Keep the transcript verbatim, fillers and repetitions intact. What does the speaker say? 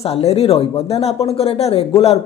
Salary ରହିବ। ଦେନ୍ ଆପଣଙ୍କର ଏଇଟା ରେଗୁଲାର।